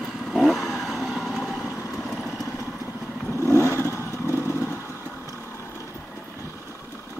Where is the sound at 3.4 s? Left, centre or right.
Left.